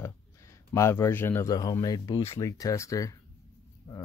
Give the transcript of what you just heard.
My version of the homemade boost leak tester.